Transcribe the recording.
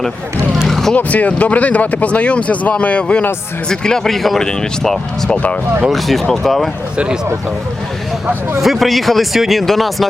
Хлопці, добрий день, давайте познайомимося з вами. Ви у нас звідкіля приїхали? Добрый день, Вячеслав с Полтавы. Олексій з Полтави. Сергій з Полтави. Ви приїхали сьогодні до нас на